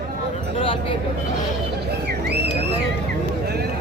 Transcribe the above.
రెండు కలిపి.